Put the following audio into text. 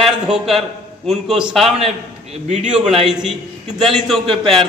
धोकर उनको सामने वीडियो बनाई थी कि दलितों के पैर।